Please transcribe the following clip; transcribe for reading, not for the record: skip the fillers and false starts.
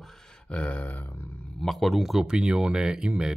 Ma qualunque opinione in merito.